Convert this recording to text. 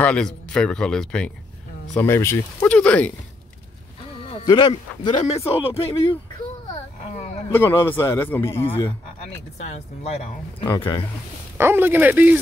Harley's favorite color is pink. So maybe she. What you think? I don't know. Do that midsole look pink to you? Cool. Look on the other side. That's gonna be easier. I need to turn some light on. Okay. I'm looking at these.